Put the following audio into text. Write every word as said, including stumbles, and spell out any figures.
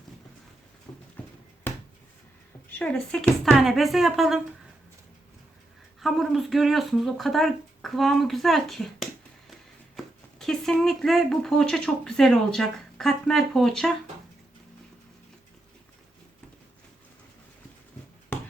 Şöyle sekiz tane beze yapalım. Hamurumuz görüyorsunuz o kadar kıvamı güzel ki. Kesinlikle bu poğaça çok güzel olacak. Katmer poğaça.